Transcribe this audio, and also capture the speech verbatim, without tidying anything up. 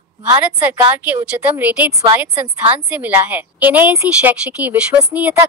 भारत सरकार के उच्चतम रेटेड स्वायत्त संस्थान से मिला है। N A C शैक्षिकी विश्वसनीयता।